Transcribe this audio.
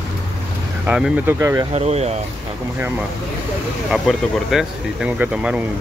A mí me toca viajar hoy a ¿cómo se llama? A Puerto Cortés y tengo que tomar un